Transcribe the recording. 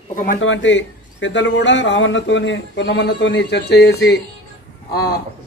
ఒక మంచి పెద్దలు కూడా రామన్నతోని పొన్నమన్నతోని చర్చ చేసి ఆ.